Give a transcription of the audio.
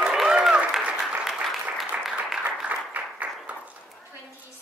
20.